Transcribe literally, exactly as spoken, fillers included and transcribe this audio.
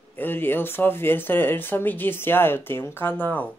Eu, eu só vi, ele só, ele só me disse: "Ah, eu tenho um canal."